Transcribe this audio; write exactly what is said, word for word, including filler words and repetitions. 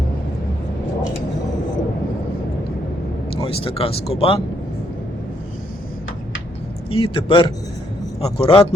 Ось така скоба. І тепер акуратно.